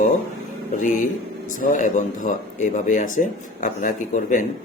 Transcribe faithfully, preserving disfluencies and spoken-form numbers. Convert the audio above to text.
রি, ঝ এবং ধ এভাবে আছে। আপনারা কি করবেন?